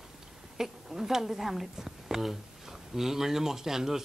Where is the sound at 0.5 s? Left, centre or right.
Centre.